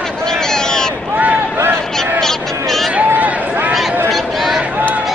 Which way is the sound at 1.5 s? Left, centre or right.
Right.